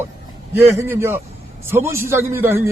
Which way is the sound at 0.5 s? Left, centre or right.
Centre.